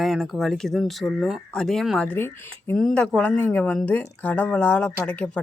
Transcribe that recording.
எனக்கு வலிக்குதுன்னு சொல்லும். அதே மாதிரி இந்த குழந்தைங்க வந்து கடவுளால் படைக்கப்பட்ட.